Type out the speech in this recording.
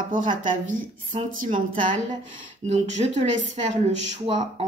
Rapport à ta vie sentimentale. Donc, je te laisse faire le choix.